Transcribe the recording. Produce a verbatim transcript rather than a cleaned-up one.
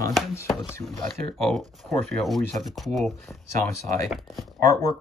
Contents. Let's see what we got there. Oh, of course, we always have the cool Zombicide artwork.